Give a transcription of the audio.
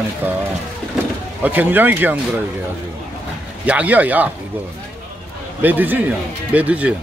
하니까. 아, 굉장히 귀한 거라 이게 아주. 약이야, 약 이건. Medicine이야, medicine.